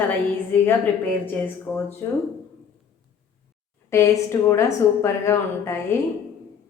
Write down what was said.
చాలా ఈజీగా ప్రిపేర్ చేసుకోవచ్చు. టేస్ట్ కూడా సూపర్గా ఉంటాయి.